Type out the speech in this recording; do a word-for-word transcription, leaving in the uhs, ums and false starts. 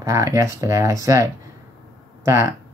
Out yesterday, I said that.